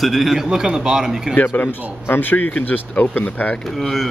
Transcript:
It in. Yeah, look on the bottom. You can. Yeah, but I'm sure you can just open the package.